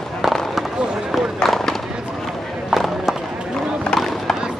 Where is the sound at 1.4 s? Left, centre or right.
Centre.